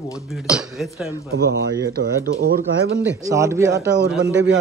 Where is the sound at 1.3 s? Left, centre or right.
Right.